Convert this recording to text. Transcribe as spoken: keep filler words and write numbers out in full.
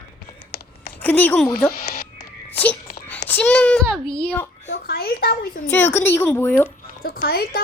근데 이건 뭐죠? 식 심사 위험. 저 과일 따고 있습니다. 저 근데 이건 뭐예요? 저 과일 따.